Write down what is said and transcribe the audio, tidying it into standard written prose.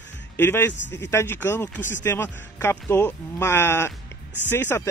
Ele vai estar indicando que o sistema captou 6 satélites.